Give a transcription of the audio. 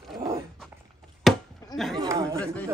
Ay, fresco.